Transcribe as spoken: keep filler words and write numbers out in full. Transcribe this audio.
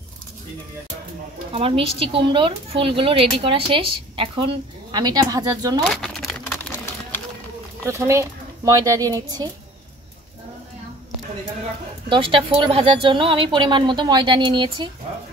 আমার মিষ্টি কুমড়োর ফুলগুলো রেডি করা শেষ। এখন আমি এটা ভাজার জন্য প্রথমে ময়দা দিয়ে নিচ্ছি। দশটা ফুল ভাজার জন্য আমি পরিমাণ মতো ময়দা নিয়ে নিয়েছি।